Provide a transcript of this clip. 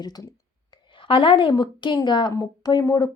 తీరుతుంది. అలానే ముఖ్యంగా 33.